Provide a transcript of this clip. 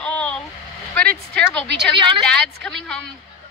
Oh, but it's terrible because my dad's coming home.